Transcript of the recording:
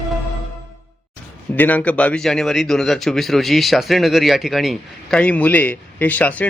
दिनांक 22 जानेवारी 2024 रोजी शास्त्रीनगर या ठिकाणी काही मुले हे शास्त्री.